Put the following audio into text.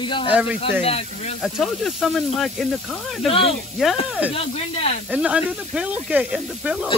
Everything. I told you some in the car. No. Yes. No, Granddad. And under the pillowcase, in the pillow.